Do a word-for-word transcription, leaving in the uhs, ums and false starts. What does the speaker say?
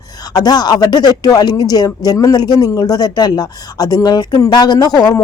അത് അവരുടെ തെറ്റോ അല്ലെങ്കിൽ ജന്മം നൽകിയ നിങ്ങളുടെ തെറ്റല്ല, അതുങ്ങൾക്ക് ഉണ്ടാകുന്ന ഹോർമോൺ.